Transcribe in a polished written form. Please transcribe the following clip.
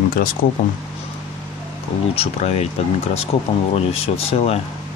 Микроскопом. Лучше проверить под микроскопом. Вроде все целое.